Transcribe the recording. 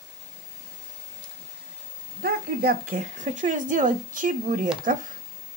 Так, ребятки, хочу я сделать чебуреков.